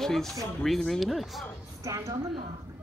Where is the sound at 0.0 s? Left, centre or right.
Centre.